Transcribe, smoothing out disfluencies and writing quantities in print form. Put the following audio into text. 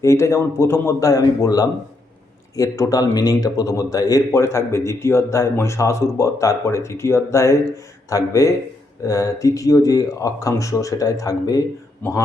এইটা যেমন প্রথম অধ্যায় আমি বললাম, এর টোটাল মিনিংটা প্রথম অধ্যায়। এরপরে থাকবে দ্বিতীয় অধ্যায় মহিষাসুর বধ, তারপরে তৃতীয় অধ্যায়ে থাকবে তৃতীয় যে অক্ষাংশ সেটাই থাকবে।